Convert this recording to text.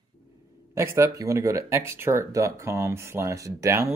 Next up, you want to go to xchart.com/download.